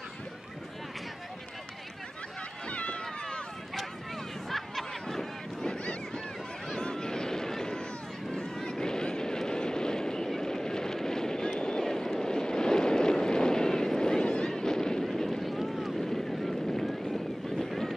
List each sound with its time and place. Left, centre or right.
2.7 s run: left
4.5 s snicker: centre
6.8 s a sound: centre
8.6 s vehicle: centre
17.6 s boat: centre